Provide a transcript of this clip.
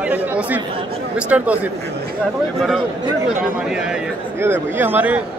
Tausif, mister Tausif, ये देखो, ये हमारे।